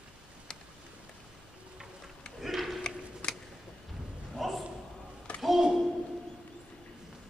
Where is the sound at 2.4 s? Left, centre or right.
Centre.